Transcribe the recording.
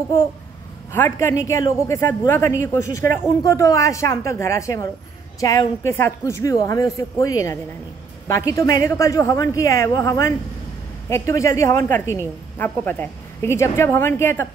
को हर्ट करने के या लोगों के साथ बुरा करने की कोशिश करा, उनको तो आज शाम तक धराशय मरो, चाहे उनके साथ कुछ भी हो, हमें उससे कोई लेना देना नहीं। बाकी तो मैंने तो कल जो हवन किया है वो हवन, एक तो मैं जल्दी हवन करती नहीं हूँ, आपको पता है, लेकिन जब जब हवन किया है तब।